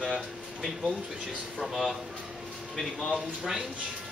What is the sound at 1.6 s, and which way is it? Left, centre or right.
Speech, centre.